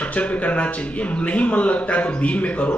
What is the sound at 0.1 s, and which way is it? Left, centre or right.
A woman's voice, left.